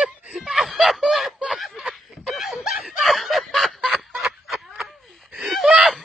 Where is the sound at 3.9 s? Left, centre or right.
Centre.